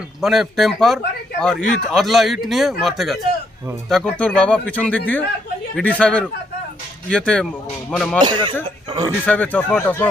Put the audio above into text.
মানে টেম্পার আর ইট, আদলা ইট নিয়ে মারতে গেছে। তারপর তোর বাবা পিছন দিক দিয়ে ইডি সাহেবের ইয়েতে মানে মারতে গেছে, ইডি সাহেবের চশমা টশমা।